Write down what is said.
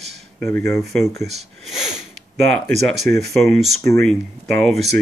There we go, focus. That is actually a phone screen. Now obviously